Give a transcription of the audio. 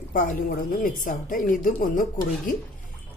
പാലും കൂടെ ഒന്ന് മിക്സ് ആവട്ടെ. ഇനി ഇതും ഒന്ന് കുറുകി.